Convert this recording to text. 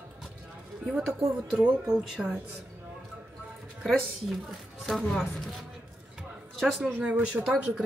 И вот такой вот ролл получается. Красивый, согласна. Сейчас нужно его еще также